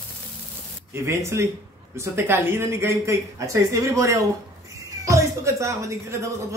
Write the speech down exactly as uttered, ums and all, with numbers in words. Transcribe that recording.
Eventually, toe sit ek alleen in die game kyk. I chased everybody home. Alles toe het saam, want ek gedink ons gaan.